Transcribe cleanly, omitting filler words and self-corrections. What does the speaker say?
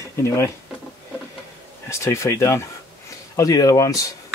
Anyway, that's 2 feet done. I'll do the other ones.